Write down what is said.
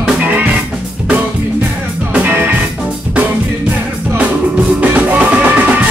Funky Nassau, Funky Nassau.